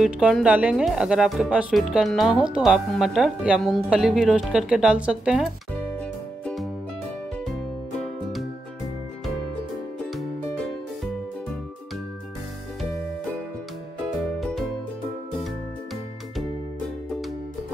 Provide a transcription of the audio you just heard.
Sweet corn डालेंगे। अगर आपके पास स्वीट कॉर्न ना हो तो आप मटर या मूंगफली भी रोस्ट करके डाल सकते हैं।